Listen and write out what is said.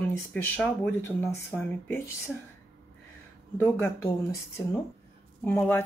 Не спеша будет у нас с вами печься до готовности. Ну, молочко.